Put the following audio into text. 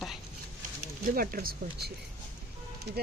ഇത് butter scotch. ഇത്.